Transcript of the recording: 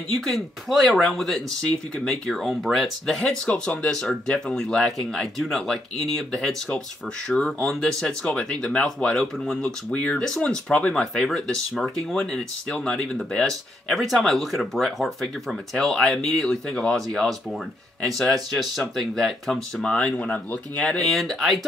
You can play around with it and see if you can make your own Brets. The head sculpts on this are definitely lacking. I do not like any of the head sculpts for sure on this head sculpt. I think the mouth wide open one looks weird. This one's probably my favorite, this smirking one, and it's still not even the best. Every time I look at a Bret Hart figure from Mattel, I immediately think of Ozzy Osbourne. And so that's just something that comes to mind when I'm looking at it. And I